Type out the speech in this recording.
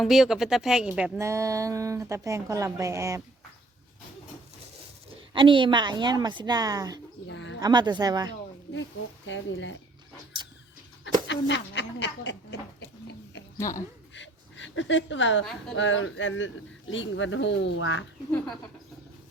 น้องบิวกับเป็นตาแพงอีกแบบนึงตาแพงคนละแบบ อันนี้หมาอย่างเงี้ยหมักซิดา เอามาแต่ใส่วะ ได้กกแถวนี้แหละ เนาะ ว่าอันลิงมันหัว